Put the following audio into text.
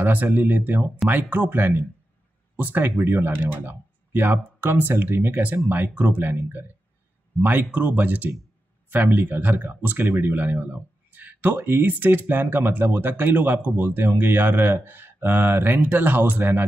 Salary लेते हो, micro planning, उसका एक वीडियो लाने वाला हूँ कि आप कम सैलरी में कैसे माइक्रो प्लानिंग करें, micro budgeting family का, घर का, उसके लिए वीडियो लाने वाला हूँ। तो एस्टेट प्लान का मतलब होता है, कई लोग आपको बोलते होंगे यार रेंटल हाउस रहना।